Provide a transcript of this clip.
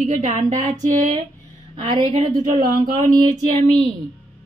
এদিকে ডান্ডা আছে, আর এখানে দুটো লঙ্কাও নিয়েছি আমি।